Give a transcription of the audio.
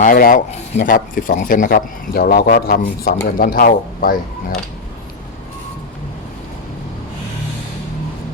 ไม้ไปแล้วนะครับ12 เซนนะครับ เดี๋ยวเราก็ทำสามเหลี่ยมด้านเท่าไปนะครับ